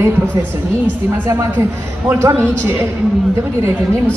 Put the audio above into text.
Dei professionisti, ma siamo anche molto amici e devo dire che i miei